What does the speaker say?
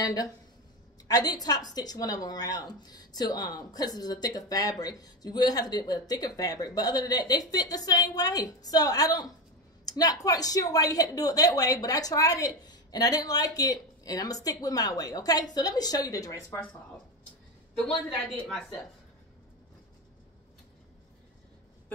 And I did top stitch one of them around to because it was a thicker fabric. You will have to do it with a thicker fabric, but other than that, they fit the same way. So I don't, not quite sure why you had to do it that way, but I tried it and I didn't like it, and I'm gonna stick with my way, okay? So let me show you the dress first of all. The one that I did myself.